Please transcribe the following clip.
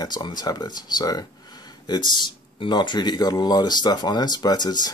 On the tablet. So it's not really got a lot of stuff on it, but it